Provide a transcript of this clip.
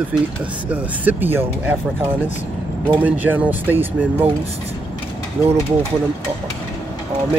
Scipio Africanus, Roman general statesman, most notable for the.